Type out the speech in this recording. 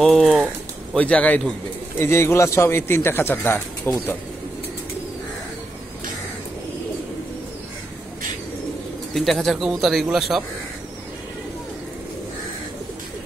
ও ওই জায়গায় ঢুকবে। এই যে এগুলা সব এই তিনটা খাঁচার কবুতর, তিনটা খাঁচার কবুতর এগুলা সব।